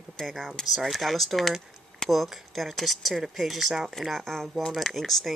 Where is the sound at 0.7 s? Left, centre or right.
Centre.